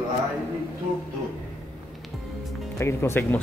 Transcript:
Lá ele entortou. Será que a gente consegue mostrar?